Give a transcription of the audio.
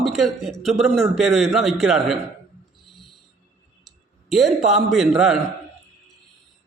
சுப்பிரமணியர் பேர் தான் வைக்கிறார்கள். ஏன் பாம்பு என்றால்,